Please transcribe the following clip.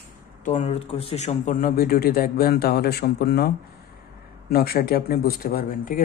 তো অনুরোধ করছি সম্পূর্ণ ভিডিওটি দেখবেন, তাহলে সম্পূর্ণ নকশাটি আপনি বুঝতে পারবেন, ঠিক আছে।